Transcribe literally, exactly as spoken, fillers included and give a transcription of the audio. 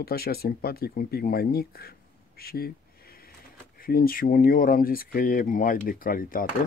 Tot așa simpatic, un pic mai mic și fiind și Unior am zis că e mai de calitate.